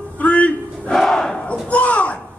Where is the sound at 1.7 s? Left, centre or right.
Left.